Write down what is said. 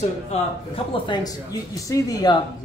So a couple of things. You see the